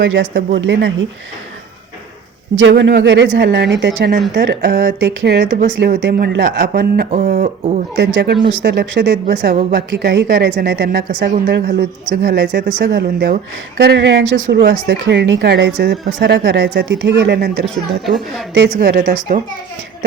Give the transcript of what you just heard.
जास्त बोलले नाही. जेवण वगैरे झालं आणि त्याच्यानंतर ते खेळत बसले होते. म्हणलं आपण त्यांच्याकडे नुसतं लक्ष देत बसावं, बाकी काही करायचं नाही. त्यांना कसा गोंधळ घालायचा तसं घालून द्यावं, कारण रेयांचं सुरू असतं खेळणी काढायचं, पसारा करायचा. तिथे गेल्यानंतर सुद्धा तो तेच करत असतो.